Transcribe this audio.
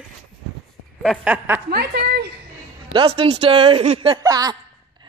My turn. Dustin's turn.